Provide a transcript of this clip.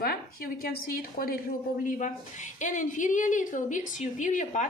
Here we can see it, caudal lobe of liver, and inferiorly it will be superior part.